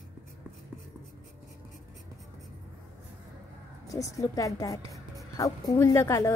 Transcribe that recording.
Just look at that, how cool the color.